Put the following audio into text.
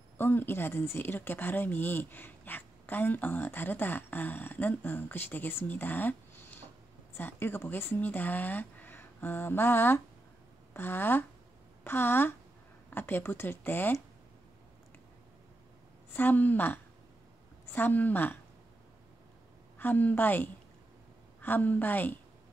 응이라든지 이렇게 발음이 약간 다르다는 것이 되겠습니다. 자, 읽어보겠습니다. 마, 바, 파 앞에 붙을 때 삼마, 삼마, 한바이, 한바이.